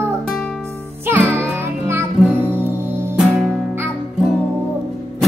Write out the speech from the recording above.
Selagi aku.